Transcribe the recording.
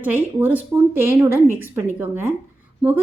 ஒரு spoon தேனுடன் mix பண்ணிக்கோங்க. முக.